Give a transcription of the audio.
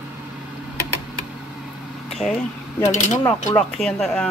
Ok, giờ lên nó cũng lọc hiện.